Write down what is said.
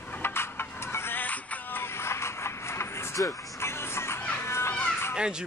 It's good. Angie.